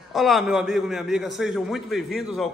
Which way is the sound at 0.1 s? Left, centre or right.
Centre.